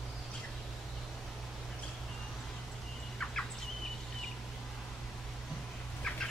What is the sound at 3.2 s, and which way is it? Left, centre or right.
Bird, centre.